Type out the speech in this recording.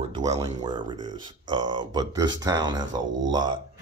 Dwelling, wherever it is. But this town has a lot.